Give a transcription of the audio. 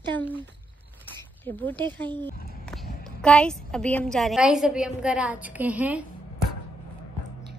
फिर बूटे खाएंगे। तो गाइस अभी हम जा रहे हैं। गाइस अभी हम घर आ चुके हैं।